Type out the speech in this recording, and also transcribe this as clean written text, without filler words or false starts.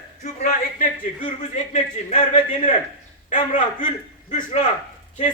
Kübra Ekmekçi, Gürbüz Ekmekçi, Merve Demirel, Emrah Gül, Büşra.